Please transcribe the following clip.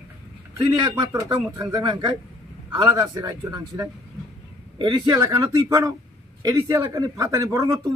Chini ekmatro tamo mwthangjakna hwnkhe alada se rajyo nangsinai. ADC elakano twi phano, ADC elakani phatani borokno.